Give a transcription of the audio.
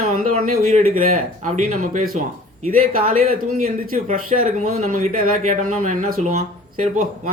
வந்த உடனே உயிர் எடுக்கிற அப்படின்னு நம்ம பேசுவோம். இதே காலையில் தூங்கி எந்திரிச்சு ஃப்ரெஷ்ஷாக இருக்கும்போது நம்ம கிட்ட ஏதாவது கேட்டோம்னா நம்ம என்ன சொல்லுவோம்? சரி போ.